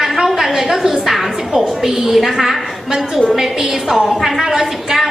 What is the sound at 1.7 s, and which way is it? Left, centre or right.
Speech, centre.